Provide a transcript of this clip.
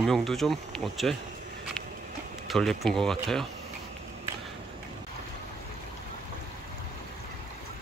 조명도 좀 어째 덜 예쁜 것 같아요.